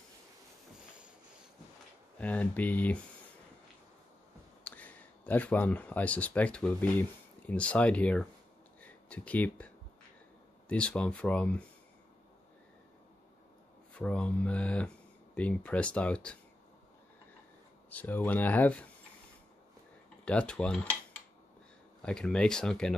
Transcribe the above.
And be that one I suspect will be inside here to keep this one from being pressed out. So when I have that one, I can make some kind